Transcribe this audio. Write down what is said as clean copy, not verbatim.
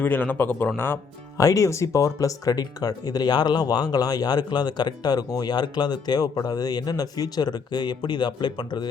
வீடியோவில் என்ன பார்க்க போகிறோம்னா, IDFC power plus credit card. இதில் யாரெல்லாம் வாங்கலாம், யாருக்கெல்லாம் அது கரெக்டாக இருக்கும், யாருக்கெல்லாம் அது தேவைப்படாது, என்னென்ன ஃபியூச்சர் இருக்குது, எப்படி இதை அப்ளை பண்ணுறது.